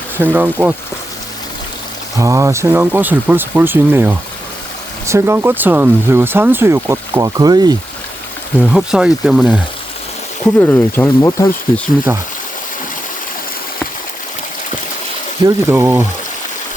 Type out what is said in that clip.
생강꽃. 아, 생강꽃을 벌써 볼 수 있네요. 생강꽃은 그 산수유꽃과 거의 흡사하기 때문에 구별을 잘 못할 수도 있습니다. 여기도.